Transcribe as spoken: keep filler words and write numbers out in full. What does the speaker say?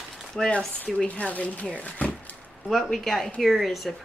What else do we have in here? What we got here is a